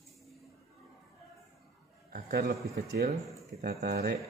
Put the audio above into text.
Agar lebih kecil, kita tarik.